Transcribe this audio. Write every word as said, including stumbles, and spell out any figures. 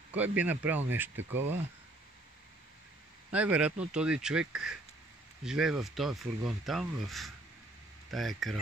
Кой би направил нещо такова? Най-вероятно този човек живее в този фургон там, в тая каравана.